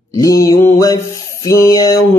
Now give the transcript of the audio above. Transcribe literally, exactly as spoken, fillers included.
ليوفيهم.